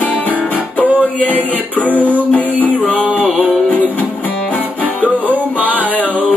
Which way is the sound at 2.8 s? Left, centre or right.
Left.